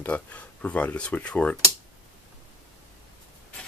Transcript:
Provided a switch for it.